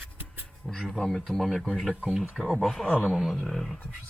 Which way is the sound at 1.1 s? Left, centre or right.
Centre.